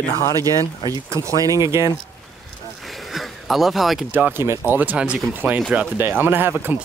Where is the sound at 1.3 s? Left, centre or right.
Right.